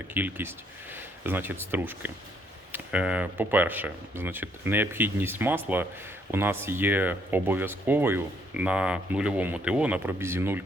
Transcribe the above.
Кількість, значить, стружки. По-перше, значить, необхідність масла у нас є обов'язковою на нульовому ТО, на пробізі 0.